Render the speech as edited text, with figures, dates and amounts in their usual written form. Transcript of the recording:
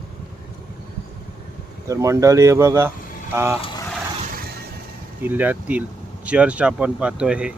तर मंडळी, हे बघा, हा किल्ल्यातील चर्च आपण पाहतोय हे.